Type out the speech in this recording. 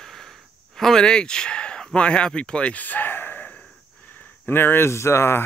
I'm at H, my happy place. And there is